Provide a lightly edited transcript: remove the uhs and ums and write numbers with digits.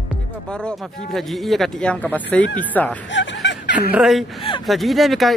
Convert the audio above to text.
Baroh ma phi phi la ju ïohi ïa ka ATM kaba sei pisa. Hynrei phi la ju ïohi ne em ïa ka